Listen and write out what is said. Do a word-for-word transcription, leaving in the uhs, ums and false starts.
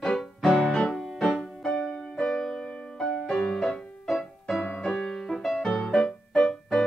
(no speech)